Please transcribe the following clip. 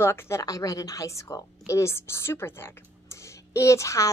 Book that I read in high school. It is super thick. It has